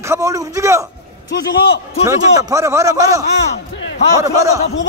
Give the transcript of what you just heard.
커버 올리고 움직여. Two 주고, two 주고. 천천히 딱 봐라, 봐라, 봐라. 봐라, 봐라. 다 보고.